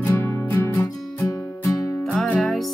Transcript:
Thought I